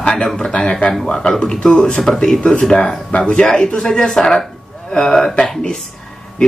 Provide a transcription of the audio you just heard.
Anda mempertanyakan, wah kalau begitu seperti itu sudah bagus ya, itu saja syarat teknis di.